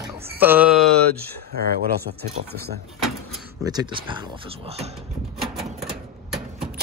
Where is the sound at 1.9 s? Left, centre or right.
Right.